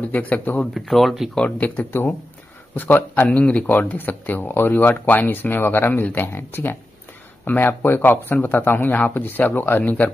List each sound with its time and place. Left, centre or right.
0.0 s speech: left
0.7 s speech: centre
1.4 s speech: left
1.9 s speech: left
3.3 s speech: left